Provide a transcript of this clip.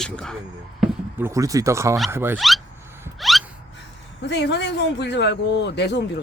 물론 굴리트 이따 강화해봐야지. 선생님, 선생님 소원 빌지 말고 내 소원 빌어.